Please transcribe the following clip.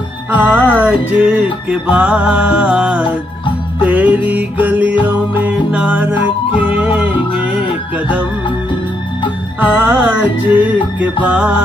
आज के बाद तेरी गलियों में ना रखेंगे कदम, आज के बाद।